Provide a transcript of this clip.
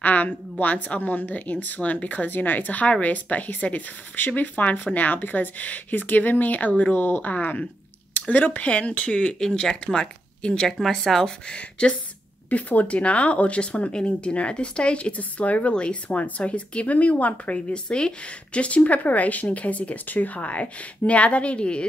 once I'm on the insulin, because, you know, it's a high risk, but he said it should be fine for now because he's given me a little pen to inject myself just before dinner or just when I'm eating dinner at this stage. It's a slow release one. So he's given me one previously just in preparation in case it gets too high. Now that it